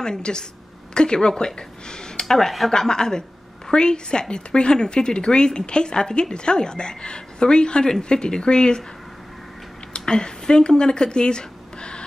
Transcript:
And just cook it real quick. All right, I've got my oven preset to 350 degrees in case I forget to tell y'all that. 350 degrees. I think I'm gonna cook these.